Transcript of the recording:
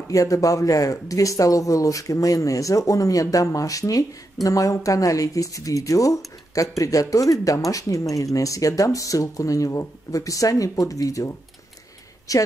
Я добавляю 2 столовые ложки майонеза. Он у меня домашний. На моем канале есть видео, как приготовить домашний майонез. Я дам ссылку на него в описании под видео.